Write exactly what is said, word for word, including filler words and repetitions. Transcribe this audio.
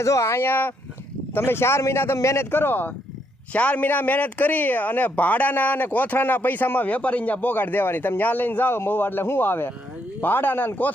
જો અહીંયા તમે ચાર મહિના તમે મહેનત કરો, ચાર મહિના મહેનત કરી અને ભાડાના અને કોથળાના પૈસામાં વેપારી ત્યાં પોગાડી દેવાની. તમે ત્યાં લઈને જાઓ મહુવા એટલે શું આવે? ભાડાના અને કોથળા.